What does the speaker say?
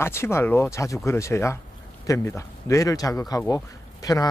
까치발로 자주 걸으셔야 됩니다. 뇌를 자극하고 편안.